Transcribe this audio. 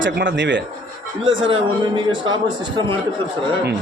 Check ಮಾಡೋದು ನೀವೇ? ಇಲ್ಲ ಸರ್, ಒಮ್ಮೊಮ್ಮೆ ಈಗ ಸ್ಟಾಫ್ ಸಿಸ್ಟಮ್ ಮಾಡ್ತಿರ್ತಾರೆ ಸರ್.